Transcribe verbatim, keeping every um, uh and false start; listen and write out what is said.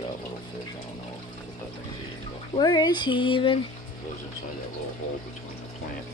That little fish, I don't know what that thing's eating, but Where is he even? He lives inside that little hole between the plant.